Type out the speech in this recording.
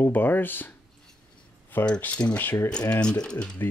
Bars, fire extinguisher, and the